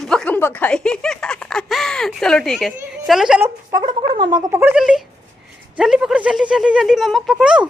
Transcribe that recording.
पकम पकाई। चलो ठीक है, चलो चलो, पकड़ो पकड़ो मम्मा को, पकड़ो जल्दी जल्दी, पकड़ो जल्दी जल्दी जल्दी, मम्मा को पकड़ो।